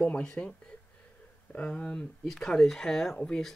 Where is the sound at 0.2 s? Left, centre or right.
Centre.